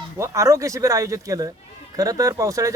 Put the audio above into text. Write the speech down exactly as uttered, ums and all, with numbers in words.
व आरोग्य शिबिर आयोजित केलं. खरं तर पावसाळ्याच्या.